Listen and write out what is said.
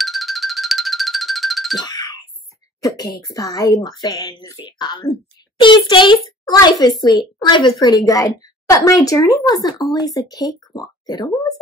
Yes, cupcakes, pie, muffins, yum. These days, life is sweet. Life is pretty good. But my journey wasn't always a cakewalk. It always